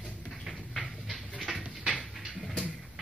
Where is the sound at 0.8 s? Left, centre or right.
Centre.